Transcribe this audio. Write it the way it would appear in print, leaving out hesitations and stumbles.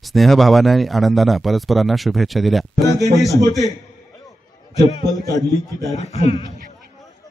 स्नेहभावानं आणि आनंदानं परस्परांना शुभेच्छा दिल्या. गणेश कोते. चप्पल काढली की डायरेक्ट खाली.